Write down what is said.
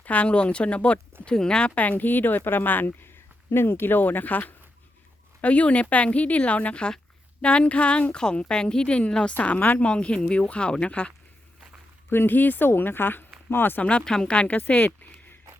ทางหลวงชนบทถึงหน้าแปลงที่โดยประมาณ 1 กิโลนะคะ เราอยู่ในแปลงที่ดินเรานะคะ ด้านข้างของแปลงที่ดินเราสามารถมองเห็นวิวเขานะคะ พื้นที่สูงนะคะ เหมาะสำหรับทำการเกษตร